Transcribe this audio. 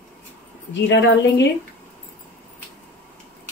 जीरा डाल लेंगे।